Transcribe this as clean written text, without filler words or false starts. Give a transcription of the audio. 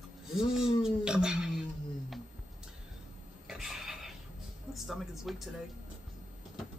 My stomach is weak today.